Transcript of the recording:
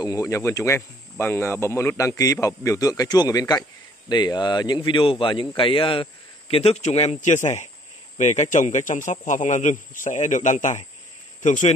Ủng hộ nhà vườn chúng em bằng bấm vào nút đăng ký và biểu tượng cái chuông ở bên cạnh để những video và những cái kiến thức chúng em chia sẻ về cách trồng, cách chăm sóc hoa phong lan rừng sẽ được đăng tải thường xuyên.